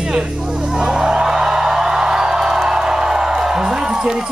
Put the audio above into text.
Лет. Вы знаете, теоретически.